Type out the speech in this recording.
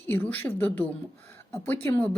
І рушив додому, а потім.